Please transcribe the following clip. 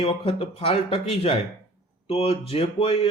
વખત ફાલ ટકી જાય તો જે કોઈ.